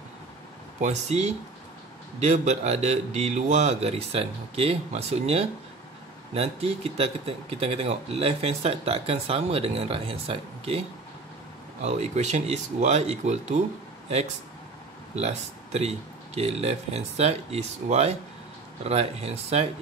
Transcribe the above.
Point C dia berada di luar garisan. Okey, maksudnya nanti kita akan tengok left hand side tak akan sama dengan right hand side. Okey. Our equation is y equal to x plus 3. Okay, left hand side is y, right hand side.